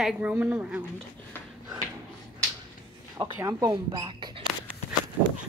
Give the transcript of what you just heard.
Roaming around. Okay, I'm going back.